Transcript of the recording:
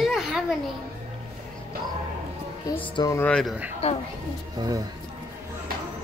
Doesn't have a name. Stone Rider. Oh. Yeah.